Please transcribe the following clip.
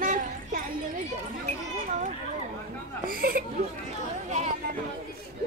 Kendimi gösterdim ama.